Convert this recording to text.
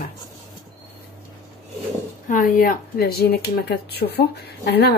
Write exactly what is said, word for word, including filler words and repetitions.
ها هي العجينة كما كتشوفوا هنا.